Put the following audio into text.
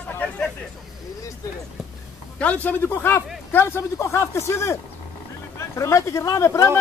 Κάλυψε αμυντικό χαφ, κάλυψε αμυντικό χαφ και εσύ δι. Πρεμέτη γυρνάμε, πρέμε.